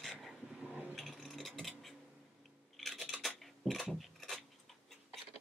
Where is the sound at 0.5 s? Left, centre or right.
Right.